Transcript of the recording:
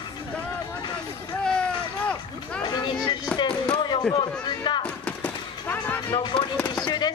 フィニッシュ地点の横を通過。残り2周です。